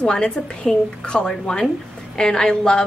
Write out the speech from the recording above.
One, it's a pink colored one, and I love